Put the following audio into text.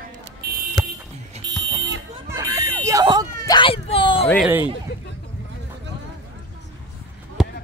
¡Viejo calvo! A ver, ey.